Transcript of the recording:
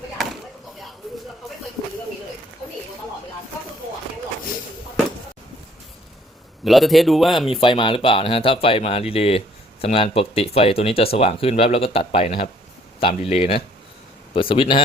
เดี๋ยวเราจะ test ดูว่ามีไฟมาหรือเปล่านะฮะ ถ้าไฟมารีเลย์ทำงานปกติไฟตัวนี้จะสว่างขึ้นแวบแล้วก็ตัดไปนะครับ ตามรีเลย์นะ เปิดสวิตช์นะฮะ